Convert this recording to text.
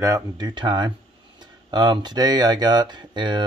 Out in due time. Today I got a